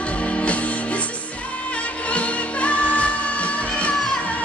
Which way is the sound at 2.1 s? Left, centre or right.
Left.